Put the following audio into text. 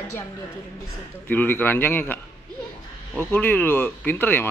Jam dia tidur di situ. Tidur di keranjang ya, Kak? Iya. Oh, kok dia pinter ya?